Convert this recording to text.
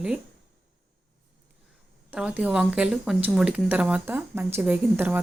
తర్వాత ఈ వంకాయలు కొంచెం ఉడికిన తర్వాత, మంచి వేగిన తర్వాత.